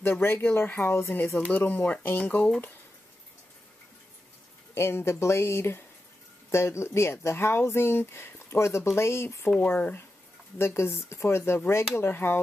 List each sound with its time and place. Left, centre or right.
0.0 s speech: left
1.6 s speech: left
4.7 s speech: left
9.6 s speech: left
10.6 s speech: left
11.1 s speech: left